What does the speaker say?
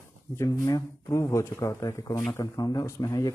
जिनमें प्रूव हो चुका होता है कि कोरोना कंफर्म्ड है, उसमें है ये।